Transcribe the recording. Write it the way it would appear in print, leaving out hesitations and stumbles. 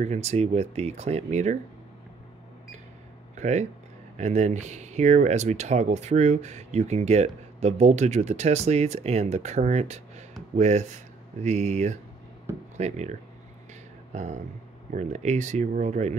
Frequency with the clampmeter. Okay, and then here as we toggle through, you can get the voltage with the test leads and the current with the clamp meter. We're in the AC world right